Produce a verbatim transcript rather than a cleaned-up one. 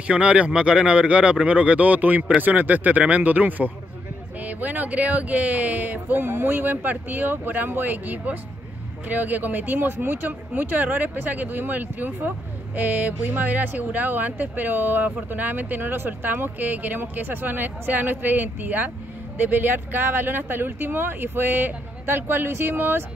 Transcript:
Legionarias, Macarena Vergara, primero que todo, tus impresiones de este tremendo triunfo. Eh, bueno, creo que fue un muy buen partido por ambos equipos. Creo que cometimos mucho, muchos errores pese a que tuvimos el triunfo. Eh, pudimos haber asegurado antes, pero afortunadamente no lo soltamos, que queremos que esa sea nuestra identidad, de pelear cada balón hasta el último, y fue tal cual lo hicimos.